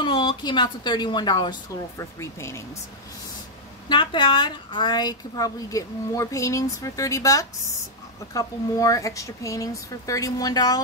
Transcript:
In all, came out to $31 total for 3 paintings. Not bad. I could probably get more paintings for 30 bucks. A couple more extra paintings for $31.